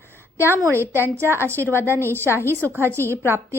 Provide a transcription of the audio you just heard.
त्यामुळे त्यांच्या आशीर्वादाने शाही सुखाची प्राप्ती.